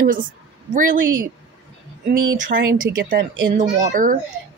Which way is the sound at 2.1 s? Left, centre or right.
Right.